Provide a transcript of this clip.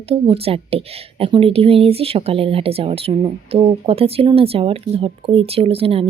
তো ভোর 4টে। এখন রেডি হয়ে নিয়েছি সকালের ঘাটে যাওয়ার জন্য। তো কথা ছিল না যাওয়ার, কিন্তু হট করে ইচ্ছে হলো যে না আমি।